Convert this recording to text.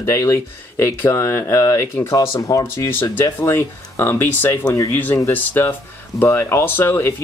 Daily, it can cause some harm to you, so definitely be safe when you're using this stuff. But also, if